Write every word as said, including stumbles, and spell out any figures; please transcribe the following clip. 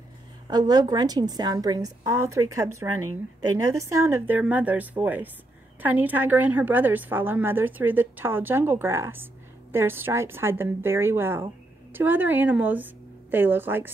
A low grunting sound brings all three cubs running. They know the sound of their mother's voice. Tiny Tiger and her brothers follow Mother through the tall jungle grass. Their stripes hide them very well. To other animals, they look like